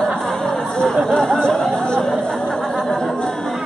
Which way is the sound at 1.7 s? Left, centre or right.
Left.